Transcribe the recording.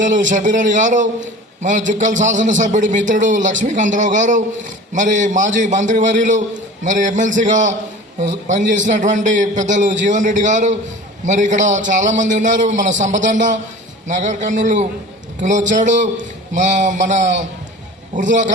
షబీర్ అలీ గారు, మన జుక్కల్ శాసనసభ్యుడి మిత్రుడు లక్ష్మీకాంతరావు గారు, మరి మాజీ మంత్రివర్యులు, మరి ఎమ్మెల్సీగా పనిచేసినటువంటి పెద్దలు జీవన్ రెడ్డి గారు, మరి ఇక్కడ చాలామంది ఉన్నారు. మన సంపదన్న నగర్ కర్నూలు వచ్చాడు, మన ఉర్దూ.